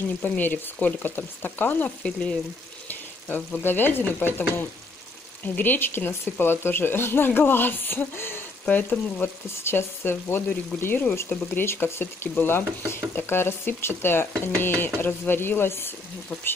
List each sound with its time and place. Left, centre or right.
0.2 s speech: left
2.9 s frying: left
5.4 s speech: left